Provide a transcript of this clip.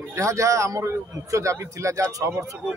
ଯାହା ଯାହା ଆମର ମୁଖ୍ୟ ଦାବି ଥିଲା, ଯାହା 6 ବର୍ଷକୁ।